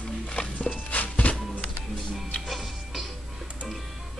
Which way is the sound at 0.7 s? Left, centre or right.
Left.